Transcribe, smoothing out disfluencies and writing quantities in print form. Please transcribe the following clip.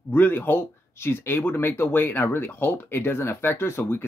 really hope she's able to make the weight, and I really hope it doesn't affect her so we can